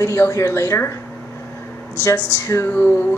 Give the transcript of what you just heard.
Video here later just to